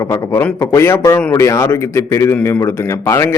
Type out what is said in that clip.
பார்க்க போகிறோம். இப்போ கொய்யாப்பழம் நம்மளுடைய ஆரோக்கியத்தை பெரிதும் மேம்படுத்துங்க. பழங்கள்.